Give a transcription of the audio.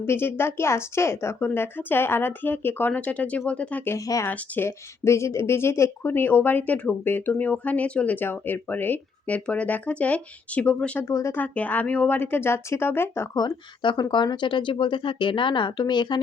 বিজিতদা কি আসছে? তখন দেখা যায় আরাধিয়াকে কর্ণ চ্যাটার্জি বলতে থাকে, হ্যাঁ আসছে। বিজিত বিজিত এক্ষুনি ও বাড়িতে ঢুকবে, তুমি ওখানে চলে যাও। এরপরে দেখা যায় শিবপ্রসাদ বলতে থাকে, আমি ও বাড়িতে যাচ্ছি তবে। তখন তখন কর্ণ চ্যাটার্জি বলতে থাকে, না না, তুমি এখানে।